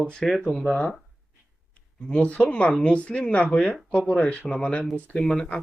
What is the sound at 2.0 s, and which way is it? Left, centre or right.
Speech, left.